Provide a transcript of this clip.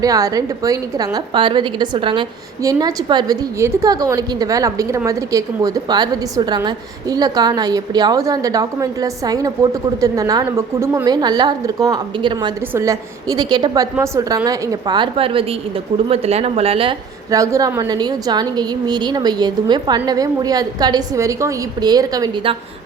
அப்படியே அரண்டு போய் நிற்கிறாங்க. பார்வதி கிட்ட சொல்கிறாங்க, என்னாச்சு பார்வதி, எதுக்காக உனக்கு இந்த வேலை அப்படிங்கிற மாதிரி கேட்கும்போது பார்வதி சொல்கிறாங்க, இல்லைக்கா நான் எப்படியாவது அந்த டாக்குமெண்ட்டில் சைனை போட்டு கொடுத்துருந்தேன்னா நம்ம குடும்பமே நல்லா இருந்திருக்கும் அப்படிங்கிற மாதிரி சொல்ல, இதை கேட்ட பத்மா சொல்கிறாங்க, இங்கே பார் பார்வதி, இந்த குடும்பத்தில் நம்மளால் ரகுராமண்ணனையும் ஜானகியையும் மீறி நம்ம எதுவுமே பண்ணவே முடியாது, கடைசி வரைக்கும் இப்படியே இருக்க வேண்டியதான்.